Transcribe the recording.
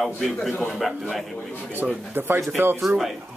We're going back to light heavyweight division. So the fight that fell through,